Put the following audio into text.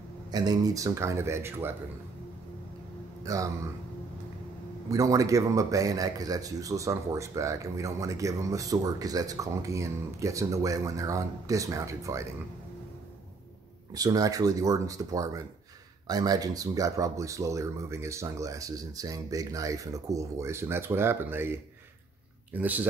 And they need some kind of edged weapon. We don't want to give them a bayonet because that's useless on horseback, and we don't want to give them a sword because that's clunky and gets in the way when they're on dismounted fighting. So naturally, the Ordnance Department, I imagine some guy probably slowly removing his sunglasses and saying big knife in a cool voice, and that's what happened. And this is